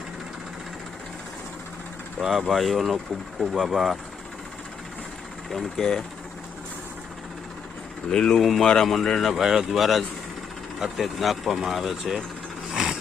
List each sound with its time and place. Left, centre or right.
2.1 s speech: centre
5.5 s speech: centre
8.1 s a man's voice: centre
12.7 s a sound: centre